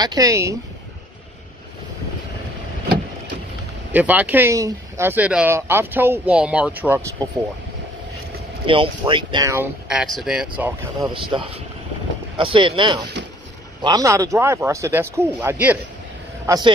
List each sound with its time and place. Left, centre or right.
0.0 s speech: centre
3.9 s speech: centre
8.6 s speech: right; by 11.1 s centre
11.2 s speech: centre